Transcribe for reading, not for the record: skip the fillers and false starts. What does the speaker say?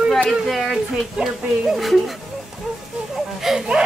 Right there, take your baby.